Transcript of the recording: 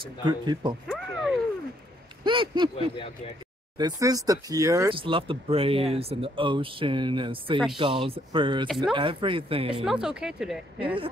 Good people. This is the pier. Just love the breeze and the ocean and seagulls, birds, and everything. It smells okay today. Yeah.